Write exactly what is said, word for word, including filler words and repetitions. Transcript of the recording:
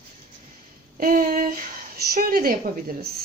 Ee, şöyle de yapabiliriz.